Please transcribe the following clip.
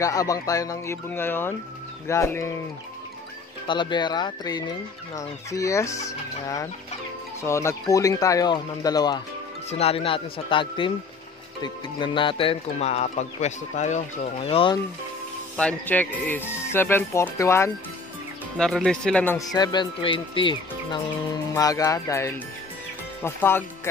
Nag-aabang tayo ng ibon ngayon galing Talavera training ng CS. Ayan. So nagpooling tayo ng dalawa. Sinali natin sa tag team. Titignan natin kung makapagpwesto tayo. So ngayon, time check is 7:41. Na-release sila ng 7:20 ng umaga dahil mafog.